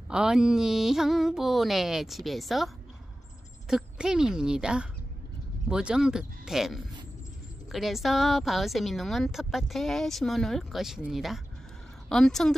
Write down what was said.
언니 형부네 집에서 득템입니다. 모종 득템. 그래서 바우새미 농원 텃밭에 심어 놓을 것입니다. 엄청.